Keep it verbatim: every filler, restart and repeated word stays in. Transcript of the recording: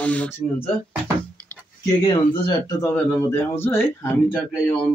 Unboxing हुन्छ, के के हुन्छ च्याट्ट तपाईँहरूलाई म देखाउँछु है। हामी ट्याक्कै यो।